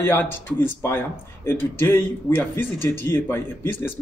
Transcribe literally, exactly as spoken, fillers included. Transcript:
To inspire, and today we are visited here by a businessman.